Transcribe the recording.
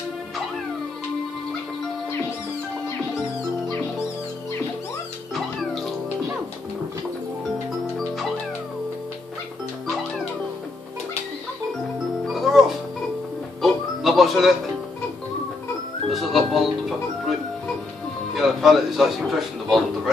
And they're off. Oh, not much in it. Looks like that one on the blue yellow pallet is actually pushing the one on the red.